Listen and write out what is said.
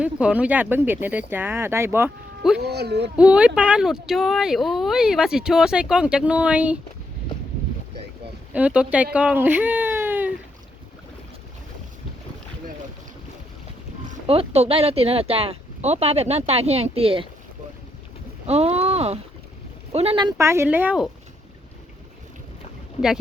ขออนุญาตเบิ้งเบ็ดเนี่ยเด้อจ้า ได้บ่อุ้ย โอ้หลุด อุ้ยปลาหลุดจ้อย โอ้ยว่าสิโชว์ใส่กล้องจักหน่อย ตกใจกล้อง เออตกใจกล้อง เนี่ยครับ โอ้ตกได้แล้วตินั่นแหละจ้าโอ้ปลาแบบนั้นตากแห้งติอ๋อโอ้นั่นนั่นปลาเห็นแล้ว อยาก